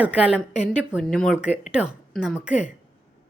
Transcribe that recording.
തൽക്കാലം എന്റെ പൊന്നുമോൾക്ക് കേട്ടോ നമുക്ക്.